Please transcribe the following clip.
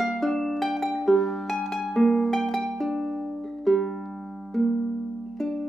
(no speech)